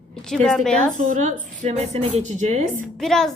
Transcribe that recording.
İçi Kestikten bembeyaz. sonra süslemesine geçeceğiz. Biraz.